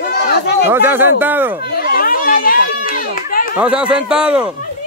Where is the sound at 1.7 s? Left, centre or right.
Left.